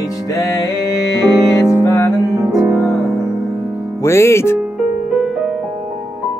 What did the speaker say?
Each day is Valentine. Wait!